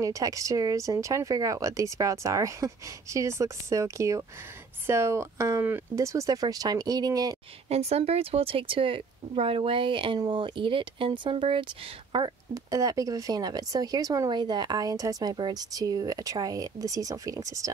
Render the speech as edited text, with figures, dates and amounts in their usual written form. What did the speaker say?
New textures and trying to figure out what these sprouts are. She just looks so cute. So this was their first time eating it, and some birds will take to it right away and will eat it, and some birds aren't that big of a fan of it. So here's one way that I entice my birds to try the seasonal feeding system.